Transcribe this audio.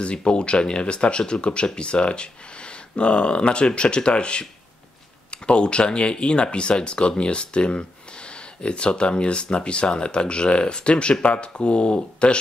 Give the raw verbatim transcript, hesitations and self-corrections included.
Pouczenie, wystarczy tylko przepisać, no, znaczy przeczytać pouczenie i napisać zgodnie z tym, co tam jest napisane. Także w tym przypadku też.